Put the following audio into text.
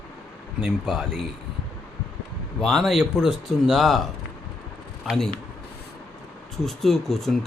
నింపాలి. వాన ఎప్పుడు వస్తుందా అని చూస్తూ కూర్చుంటారు.